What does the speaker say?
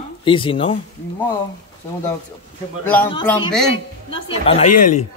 ¿Y si no? Ni modo. Segunda opción. Plan B. No siempre. Anayeli.